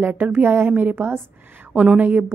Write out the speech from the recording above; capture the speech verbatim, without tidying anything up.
Letter भी आया है मेरे पास, उन्होंने ये।